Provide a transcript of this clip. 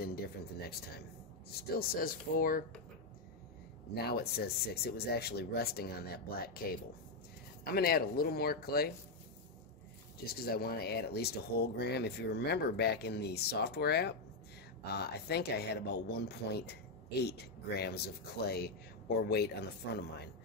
In different the next time. Still says 4. Now it says 6. It was actually resting on that black cable. I'm going to add a little more clay just because I want to add at least a whole gram. If you remember back in the software app, I think I had about 1.8 grams of clay or weight on the front of mine.